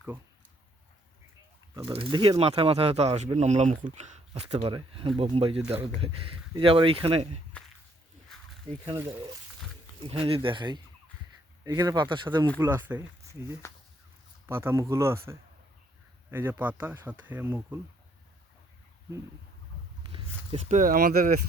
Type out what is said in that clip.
পাতা বেশি। দেখি এর মাথায় মাথায় হয়তো আসবে, নমলা মুকুল আসতে পারে। বোম্বাই যদি আরও দেখে, এই যে আবার এইখানে এইখানে এইখানে যদি দেখাই, এইখানে পাতার সাথে মুকুল আছে, এই যে পাতা মুকুলও আছে, এই যে পাতা সাথে মুকুল। স্প্রে আমাদের।